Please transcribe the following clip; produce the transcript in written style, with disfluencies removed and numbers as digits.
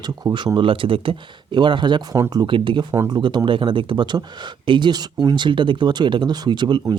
খুবই সুন্দর লাগছে দেখতে। এবার আসা যাক ফ্রন্ট লুকের দিকে। ফ্রন্ট লুকে তোমরা এখানে দেখতে পাচ্ছ এই যে উইন্ডশিল্ডটা দেখতে পাচ্ছ, এটা কিন্তু সুইচেবল।